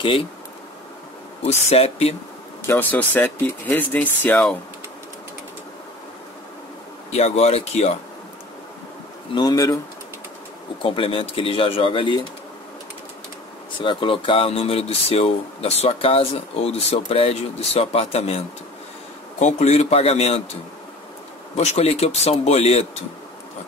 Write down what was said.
Ok? O CEP, que é o seu CEP residencial. E agora aqui, ó, número, o complemento que ele já joga ali. Você vai colocar o número da sua casa ou do seu prédio, do seu apartamento. Concluir o pagamento. Vou escolher aqui a opção boleto.